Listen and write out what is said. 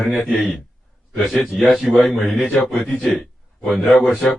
भरण्यात येईल. तसेच याशिवाय महिलेच्या पतीचे 15 वर्षा.